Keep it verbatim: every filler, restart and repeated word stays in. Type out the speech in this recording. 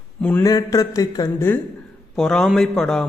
முன்னேற்றத்தைக் கண்டு பொறாமைப்படாமல்.